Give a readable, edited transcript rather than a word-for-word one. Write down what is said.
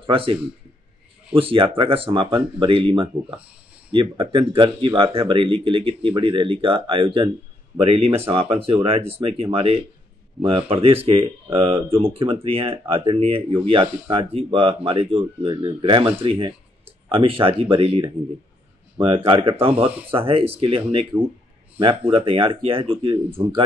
मथुरा से हुई थी। उस यात्रा का समापन बरेली में होगा। ये अत्यंत गर्व की बात है बरेली के लिए कि इतनी बड़ी रैली का आयोजन बरेली में समापन से हो रहा है, जिसमें कि हमारे प्रदेश के जो मुख्यमंत्री हैं आदरणीय योगी आदित्यनाथ जी व हमारे जो गृह मंत्री हैं अमित शाह जी बरेली रहेंगे। कार्यकर्ताओं में बहुत उत्साह है। इसके लिए हमने एक रूट मैप पूरा तैयार किया है जो कि झुमका।